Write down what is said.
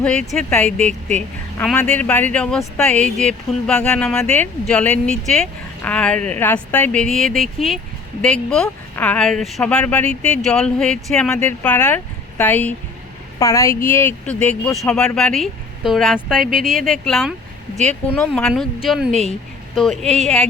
হয়েছে তাই দেখতে। আমাদের বাড়ির অবস্থা এই যে ফুলবাগান আমাদের জলের নিচে, আর রাস্তায় বেরিয়ে দেখব, আর সবার বাড়িতে জল হয়েছে আমাদের পাড়ার, তাই পাড়ায় গিয়ে একটু দেখব সবার বাড়ি। তো রাস্তায় বেরিয়ে দেখলাম যে কোনো মানুষজন নেই। তো এই এক।